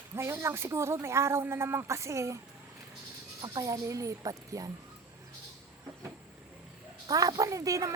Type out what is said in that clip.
Ngayon lang siguro may araw na naman kasi. Ang kaya lilipat yan. Kahapon hindi naman.